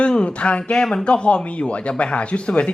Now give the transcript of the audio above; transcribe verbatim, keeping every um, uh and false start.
ซึ่งทางแก้มันก็พอมีอยู่อาจจะไปหาชุดสเวต